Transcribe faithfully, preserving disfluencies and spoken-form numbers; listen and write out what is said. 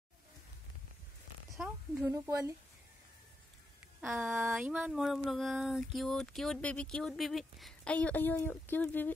চাওঁ ধুনু পোৱালি, ইমান মৰম লগা, cute cute baby, cute baby, আয়ো আয়ো আয়ো, কিউট বেবী।